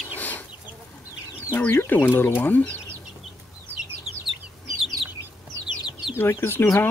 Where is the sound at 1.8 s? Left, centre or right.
Left.